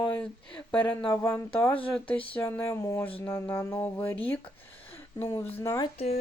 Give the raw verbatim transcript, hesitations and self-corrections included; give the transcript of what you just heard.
Перенавантажитися не можна на Новий рік. Ну, знаєте.